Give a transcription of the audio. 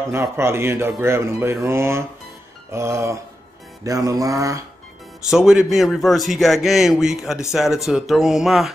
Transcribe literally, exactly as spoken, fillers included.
And I'll probably end up grabbing them later on uh, down the line. So with it being reversed, he got game week, I decided to throw on my